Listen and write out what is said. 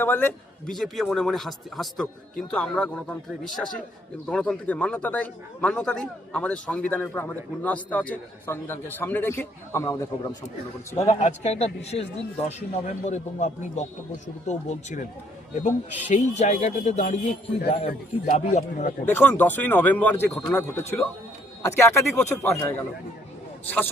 পারলে বিজেপি মনে মনে হাসতো। কিন্তু আমরা গণতন্ত্রে বিশ্বাসী, গণতন্ত্রকে মান্যতা দিই। আমাদের সংবিধানের উপর আমাদের পূর্ণ আস্থা আছে। সংবিধানকে সামনে রেখে আমরা আমাদের প্রোগ্রাম সম্পূর্ণ করছি। দাদা, আজকে একটা বিশেষ দিন 10ই নভেম্বর, এবং আপনি বক্তব্য শুরুতেও বলছিলেন, এবং সেই জায়গাটাতে দাঁড়িয়ে কি দাবি আপনারা করছেন? দেখুন, 10ই নভেম্বর যে ঘটনা ঘটেছিল, আজকে একাধিক বছর পার হয়ে গেল। শাসক।